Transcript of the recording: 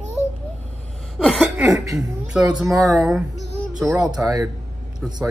So tomorrow, so we're all tired. It's like